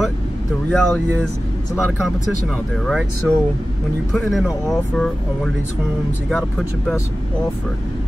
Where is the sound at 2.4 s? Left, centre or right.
Centre.